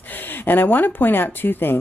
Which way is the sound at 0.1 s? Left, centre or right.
Left.